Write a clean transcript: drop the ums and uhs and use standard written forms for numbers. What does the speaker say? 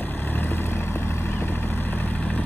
(no speech)